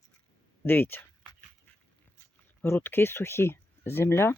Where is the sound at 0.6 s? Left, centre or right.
Left.